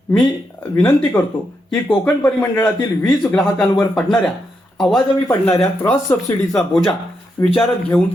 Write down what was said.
मी विनंती करतो की कोकण परिमंडळातील वीज ग्राहकांवर पडणाऱ्या अवाजवी पडणाऱ्या क्रॉस सबसिडीचा बोजा विचारात घेऊन.